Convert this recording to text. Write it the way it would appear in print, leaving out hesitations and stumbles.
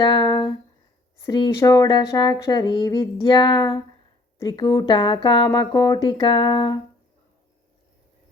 Shri షోడశాక్షరీ Vidya త్రికూటా కామకోటికా.